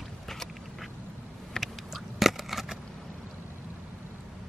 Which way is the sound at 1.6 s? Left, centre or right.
Centre.